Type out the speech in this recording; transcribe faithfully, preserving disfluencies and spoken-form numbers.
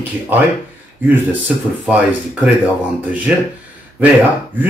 iki ay yüzde sıfır faizli kredi avantajı veya yüz